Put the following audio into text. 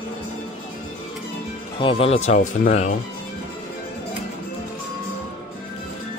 High volatile for now.